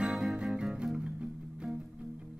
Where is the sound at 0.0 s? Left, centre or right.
Centre.